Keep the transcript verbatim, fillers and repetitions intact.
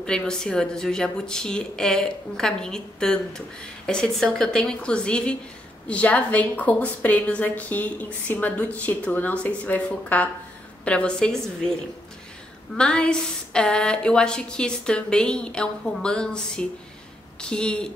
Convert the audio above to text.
Prêmio Oceanos e o Jabuti é um caminho e tanto. Essa edição que eu tenho, inclusive, já vem com os prêmios aqui em cima do título. Não sei se vai focar para vocês verem. Mas uh, eu acho que esse também é um romance que